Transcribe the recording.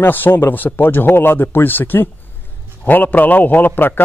Minha sombra, você pode rolar depois isso aqui. Rola pra lá ou rola pra cá.